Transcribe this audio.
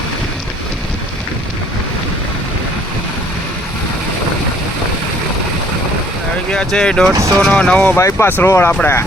આવી ગયા છે 150નો નવો બાયપાસ રોડ આપણે.